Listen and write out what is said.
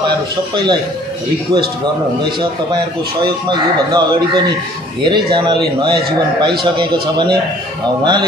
तपाईँहरू सबैलाई रिक्वेस्ट गर्नुहुँदैछ। तपाईँहरूको सहयोगमा योभन्दा अगाडि पनि धेरैजनाले नयाँ जीवन पाइसकेको छ भने उहाँले।